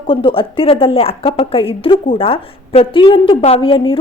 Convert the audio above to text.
ಒಂದು ಹತ್ತಿರದಲ್ಲೇ ಅಕ್ಕಪಕ್ಕ ಇದ್ರೂ ಕೂಡ ಪ್ರತಿಯೊಂದು ಬಾವಿಯ ನೀರು.